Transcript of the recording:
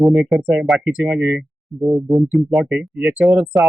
2 एकरचा आहे, बाकीचे माझे 2-3 प्लॉट आहे. याच्यावरच.